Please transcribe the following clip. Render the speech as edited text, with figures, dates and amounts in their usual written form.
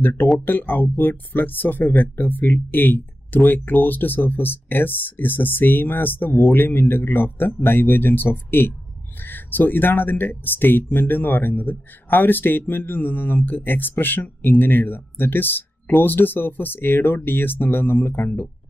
The total outward flux of a vector field A through a closed surface S is the same as the volume integral of the divergence of A. So ഇതാണ് അതിന്റെ statement എന്ന് പറയുന്നത്. ആ ഒരു സ്റ്റേറ്റ്മെൻറ്റിൽ നിന്ന് നമുക്ക് expression ഇങ്ങനെ എഴുതാം. That is closed surface A dot ds എന്നുള്ളത് നമ്മൾ കണ്ടു.